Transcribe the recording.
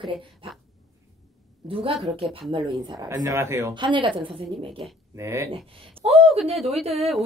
그래. 누가 그렇게 반말로 인사를 했어? 안녕하세요. 하늘 같은 선생님에게. 네. 네. 근데 너희들.